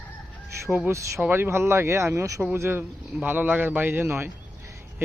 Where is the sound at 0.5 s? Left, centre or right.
Right.